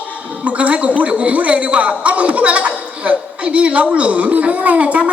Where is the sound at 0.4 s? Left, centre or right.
Right.